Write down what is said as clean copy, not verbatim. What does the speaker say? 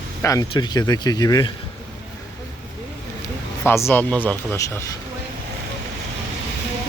Yani Türkiye'deki gibi fazla almaz arkadaşlar.